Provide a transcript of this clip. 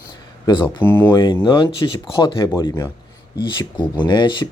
그래서 분모에 있는 70 컷 해버리면 29분의